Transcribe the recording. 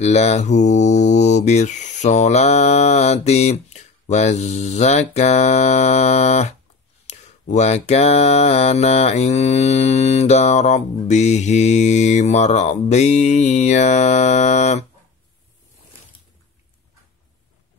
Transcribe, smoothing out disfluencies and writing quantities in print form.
Lahu bis-salati waz-zakah wa kana 'inda rabbih mardiyya.